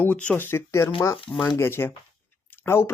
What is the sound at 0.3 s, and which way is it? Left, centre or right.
Speech, left.